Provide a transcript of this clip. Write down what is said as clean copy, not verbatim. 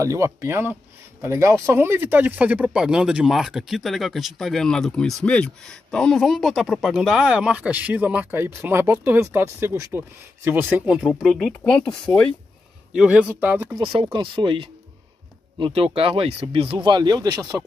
Valeu a pena, tá legal? Só vamos evitar de fazer propaganda de marca aqui, tá legal? Que a gente não tá ganhando nada com isso mesmo. Então não vamos botar propaganda, ah, é a marca X, a marca Y, mas bota o teu resultado se você gostou. Se você encontrou o produto, quanto foi e o resultado que você alcançou aí no teu carro aí. Se o bizu valeu, deixa sua